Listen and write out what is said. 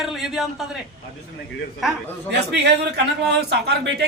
ಇದೆ ಅಂತಂದ್ರಿ. SP ಹೇಳಿದ್ರು ಕನಕ ಸಾವುಕಾರ ಭೇಟಿ.